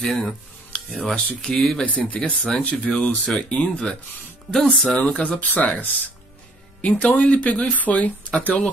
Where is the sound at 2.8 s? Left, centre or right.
Centre.